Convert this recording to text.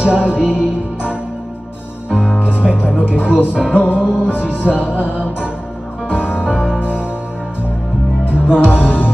Lì che aspettano che cosa non si sa. Ma.